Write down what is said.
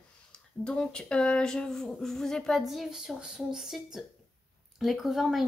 Donc, je vous ai pas dit sur son site, les Cover My.